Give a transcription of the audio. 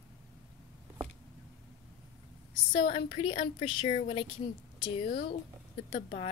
So I'm pretty unfor sure what I can do with the bottom.